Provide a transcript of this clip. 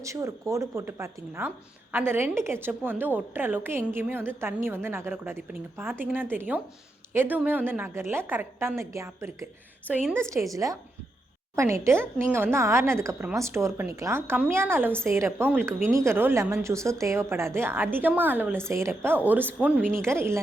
வச்சு ஒரு கோடு போட்டு பார்த்தீங்கன்னா அந்த ரெண்டு கெச்சப்பும் வந்து ஒட்டுற அளவுக்கு எங்கேயுமே வந்து தண்ணி வந்து நகரக்கூடாது. இப்போ நீங்கள் பார்த்தீங்கன்னா தெரியும், எதுவுமே வந்து நகரல, கரெக்டாக அந்த கேப் இருக்குது. ஸோ இந்த ஸ்டேஜில் பண்ணிவிட்டு நீங்கள் வந்து ஆறுனதுக்கப்புறமா ஸ்டோர் பண்ணிக்கலாம். கம்மியான அளவு செய்கிறப்ப உங்களுக்கு வினிகரோ லெமன் ஜூஸோ தேவைப்படாது. அதிகமாக அளவில் செய்கிறப்ப ஒரு ஸ்பூன் வினிகர் இல்லை.